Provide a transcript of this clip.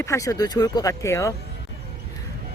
하셔도 좋을 것 같아요.